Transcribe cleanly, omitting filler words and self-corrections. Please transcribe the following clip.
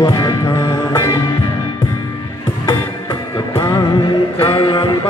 Ke pangkalan.